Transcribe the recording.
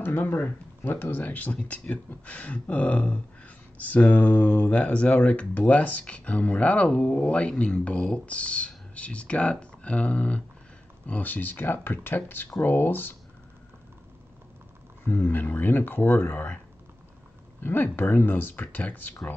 Remember what those actually do. So that was Elric Blesk. We're out of lightning bolts. She's got, she's got protect scrolls. And we're in a corridor. I might burn those protect scrolls.